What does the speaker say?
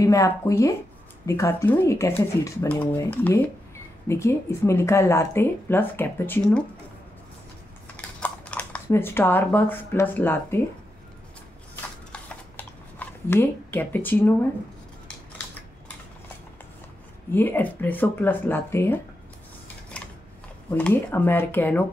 मैं आपको ये दिखाती हूँ ये कैसे सीड्स बने हुए हैं। ये देखिए, इसमें लिखा है लाते प्लस कैपेचिनो, इसमें स्टारबक्स प्लस लाते, ये कैपेचिनो है, ये एस्प्रेसो प्लस लाते है और ये अमेरिकानो।